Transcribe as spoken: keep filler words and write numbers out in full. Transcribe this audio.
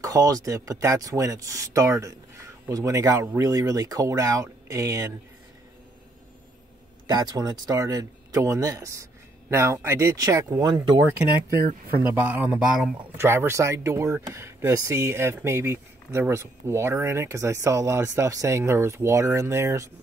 Caused it, but that's when it started, was when it got really, really cold out, and that's when it started doing this. Now, I did check one door connector from the bottom on the bottom driver's side door to see if maybe there was water in it, because I saw a lot of stuff saying there was water in there.